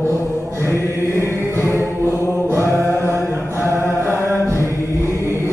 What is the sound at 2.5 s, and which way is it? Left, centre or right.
Mantra, right.